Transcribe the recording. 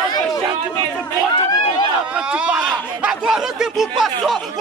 Achar que você pode, eu vou voltar pra te parar. Agora o tempo passou.